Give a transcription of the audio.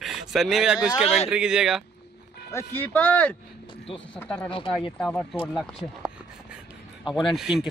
सन्नी भैया कुछ कमेंट्री कीजिएगा। कीपर 270 रनों का ये ताबड़तोड़ लक्ष्य अपोनेंट टीम के।